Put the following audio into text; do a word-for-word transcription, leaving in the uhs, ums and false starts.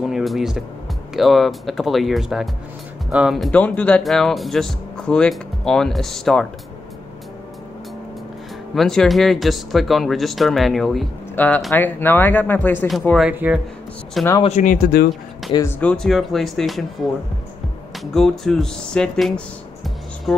Only released a, uh, a couple of years back. Um, don't do that now, just click on start. Once you're here, just click on register manually. Uh, I now I got my PlayStation four right here. So now what you need to do is go to your PlayStation four, go to settings, scroll